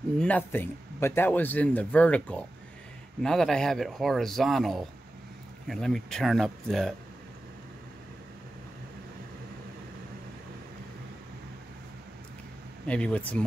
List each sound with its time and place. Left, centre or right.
0.2 s speech: centre
12.8 s speech: centre